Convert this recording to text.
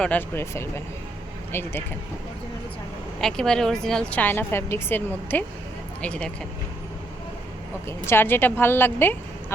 Order করে ফেলবেন। এই যে দেখেন, একেবারে অরিজিনাল চায়না ফ্যাব্রিক্সের মধ্যে। এই যে দেখেন, ওকে, যার যেটা ভাল লাগবে।